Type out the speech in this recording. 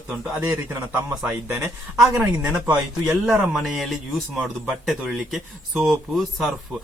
ಉಂಟು. ಅದೇ ರೀತಿ ನನ್ನ ತಮ್ಮ ಸಹ ಇದ್ದಾನೆ. ಆಗ ನನಗೆ ನೆನಪಾಯಿತು, ಎಲ್ಲರ ಮನೆಯಲ್ಲಿ ಯೂಸ್ ಮಾಡುದು ಬಟ್ಟೆ ತೊಳಿಲಿಕ್ಕೆ ಸೋಪು, ಸರ್ಫ್.